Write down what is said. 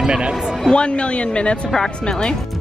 Minutes. 1 million minutes approximately.